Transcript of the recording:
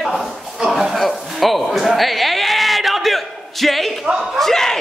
Oh, hey, hey, hey, hey, don't do it. Jake! Jake!